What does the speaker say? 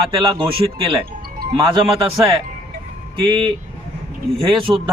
मातेला घोषित केलं आहे. माझं मत असं आहे की हे सुद्धा.